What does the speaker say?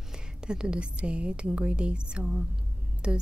Tá tudo certo, engordei só.